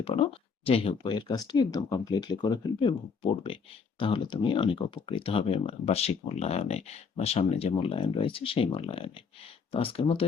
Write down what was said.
পারো। যাই হোক, বইয়ের কাজটি একদম কমপ্লিটলি করে ফেলবে এবং পড়বে, তাহলে তুমি অনেক উপকৃত হবে বার্ষিক মূল্যায়নে বা সামনে যে মূল্যায়ন রয়েছে সেই মূল্যায়নে। তো আজকের মতো।